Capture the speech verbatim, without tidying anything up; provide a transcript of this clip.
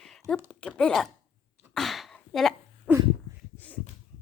ฮึบเก็บได้ละ ได้ละ